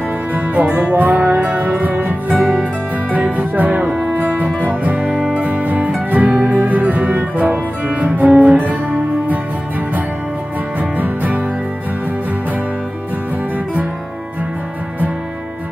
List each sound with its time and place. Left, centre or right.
0.3 s music: right
10.8 s music: right